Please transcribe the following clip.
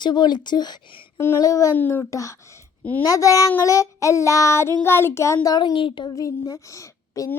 പൊളിച്ചു ഞങ്ങൾ വന്നു കേട്ടോ. ഇന്നത്തെ ഞങ്ങൾ എല്ലാവരും കളിക്കാൻ തുടങ്ങിട്ടോ. പിന്നെ.